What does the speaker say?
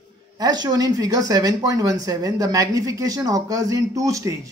As shown in figure 7.17, the magnification occurs in two stages.